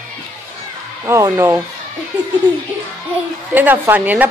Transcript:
Oh no. என்ன fun, என்ன.